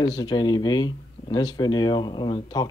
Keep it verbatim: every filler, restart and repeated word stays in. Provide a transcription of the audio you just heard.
This is J D V. In this video, I'm going to talk